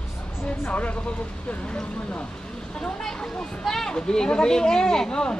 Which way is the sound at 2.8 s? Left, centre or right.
Centre.